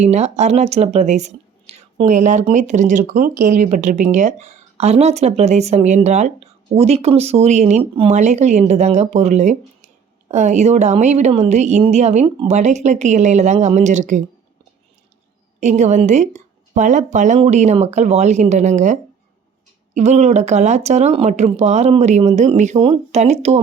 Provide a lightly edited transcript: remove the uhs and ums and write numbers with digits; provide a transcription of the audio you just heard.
அப்படின்னா அருணாச்சல பிரதேசம் உங்கள் எல்லாருக்குமே தெரிஞ்சிருக்கும், கேள்விப்பட்டிருப்பீங்க. அருணாச்சல பிரதேசம் என்றால் உதிக்கும் சூரியனின் மலைகள் என்று தாங்க பொருள். இதோட அமைவிடம் வந்து இந்தியாவின் வடகிழக்கு எல்லையில் தாங்க அமைஞ்சிருக்கு. இங்கே வந்து பல பழங்குடியின மக்கள் வாழ்கின்றனங்க. இவர்களோட கலாச்சாரம் மற்றும் பாரம்பரியம் வந்து மிகவும் தனித்துவம்.